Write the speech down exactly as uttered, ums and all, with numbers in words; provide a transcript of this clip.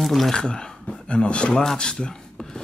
Onderlegger. En als laatste.